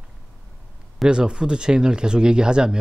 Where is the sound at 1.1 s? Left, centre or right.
Centre.